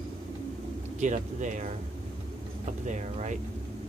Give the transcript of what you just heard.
Get up there. Up there, right?